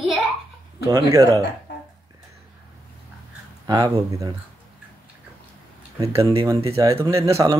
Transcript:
कौन कह रहा? आप होगी थोड़ा गंदी मंदी चाय तुमने इतने सालों।